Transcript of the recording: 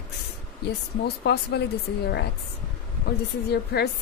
Yes, most possibly this is your ex or this is your person.